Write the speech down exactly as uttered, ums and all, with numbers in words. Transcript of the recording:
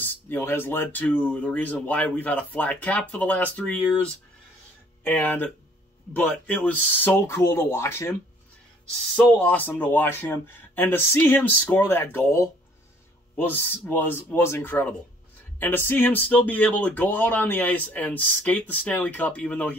You know, has led to the reason why we've had a flat cap for the last three years. And, but it was so cool to watch him. So awesome to watch him. And to see him score that goal was, was, was incredible. And to see him still be able to go out on the ice and skate the Stanley Cup, even though he